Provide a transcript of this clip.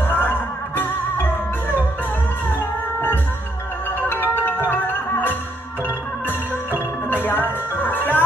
นันตยา